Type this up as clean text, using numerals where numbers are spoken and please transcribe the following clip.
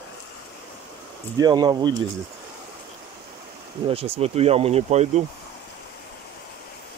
Где она вылезет. Я сейчас в эту яму не пойду.